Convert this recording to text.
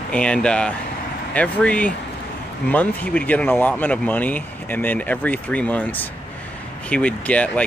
And every month he would get an allotment of money, and then every 3 months he would get